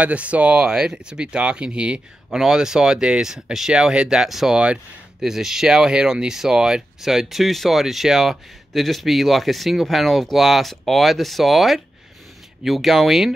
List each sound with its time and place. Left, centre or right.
0.0 s speech: right
4.2 s speech: centre